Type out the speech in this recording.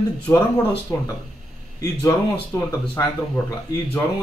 జ్వరం కూడా వస్తూ ఉంటుంది. ఈ జ్వరం వస్తూ ఉంటుంది సాయంత్రం పూట్ల. ఈ జ్వరం.